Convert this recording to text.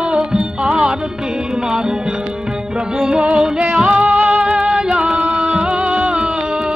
આરતી મારું પ્રભુ મોલે આયા.